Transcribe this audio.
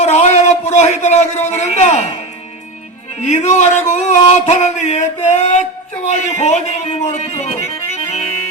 ರಾಯರ ಪುರೋಹಿತರಾಗಿರುವುದರಿಂದ ಇದುವರೆಗೂ ಆತನಲ್ಲಿ ಯಥೇಚ್ಛವಾಗಿ ಭೋಜನವನ್ನು ಮಾಡುತ್ತಿದ್ದರು.